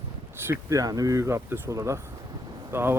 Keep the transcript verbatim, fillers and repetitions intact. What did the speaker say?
Çıktı yani büyük abdest olarak. Daha